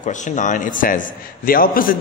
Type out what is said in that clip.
Question 9, it says, the opposite.